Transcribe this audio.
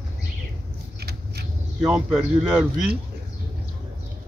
Qui ont perdu leur vie.